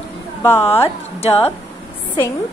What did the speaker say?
Bath, duck, sink.